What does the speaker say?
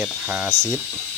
ตร 50